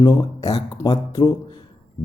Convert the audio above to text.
একমাত্র।